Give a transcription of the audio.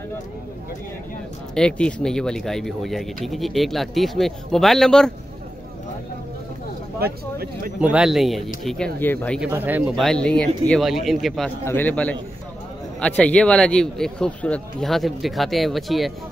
1.30 में ये वाली गाय भी हो जाएगी, ठीक है जी, 1,30,000 में। Mobile number? Mobile नहीं है जी, ठीक है, ये भाई के पास है, मोबाइल नहीं है। ये वाली इनके पास अवेलेबल है। अच्छा, ये वाला जी एक खूबसूरत यहाँ से दिखाते हैं, बच्ची है।